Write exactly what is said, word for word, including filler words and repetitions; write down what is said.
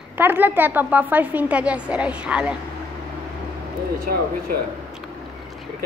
Parla te papà, fai finta di essere Shale. Ehi, ciao, che c'è? Perché?